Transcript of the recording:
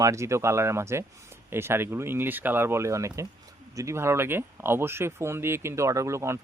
মার্জিত কালারের মাঝে এই শাড়িগুলো, ইংলিশ কালার বলে অনেকে। যদি ভালো লাগে অবশ্যই ফোন দিয়ে কিন্তু অর্ডারগুলো কনফার্ম।